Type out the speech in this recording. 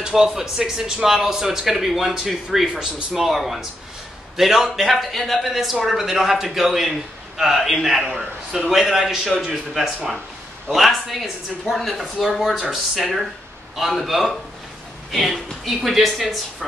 12 foot 6 inch model, so it's going to be 1, 2, 3 for some smaller ones. They have to end up in this order, but they don't have to go in that order. So the way that I just showed you is the best one. The last thing is it's important that the floorboards are centered on the boat and equidistant from